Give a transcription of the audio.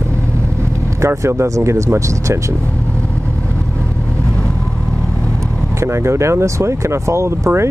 Garfield doesn't get as much attention. Can I go down this way? Can I follow the parade?